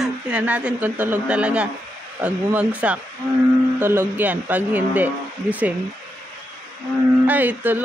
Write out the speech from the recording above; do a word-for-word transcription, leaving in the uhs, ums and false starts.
Tingnan natin kung tulog talaga. Pag bumagsak, tulog yan. Pag hindi, gising. Ay, tulog.